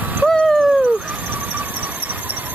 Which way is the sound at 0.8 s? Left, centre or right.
Right.